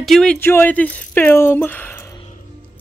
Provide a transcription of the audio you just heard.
Do enjoy this film.